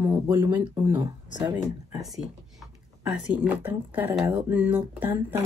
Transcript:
Volumen 1, ¿saben? Así. Así, no tan cargado, no tan.